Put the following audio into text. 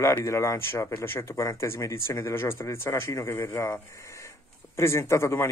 Della Lancia per la 140esima edizione della Giostra del Saracino, che verrà presentata domani.